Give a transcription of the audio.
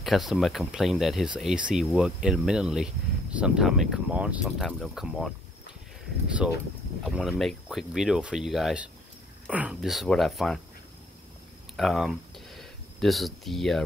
Customer complained that his AC worked intermittently. Sometimes it come on, sometimes it don't come on. So I want to make a quick video for you guys. This is what I find. This is the